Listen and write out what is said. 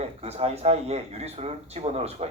그 사이사이에 유리수를 집어넣을 수가.